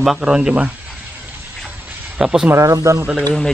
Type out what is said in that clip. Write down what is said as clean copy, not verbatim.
Background, di ba? Tapos mararamdaman mo talaga yung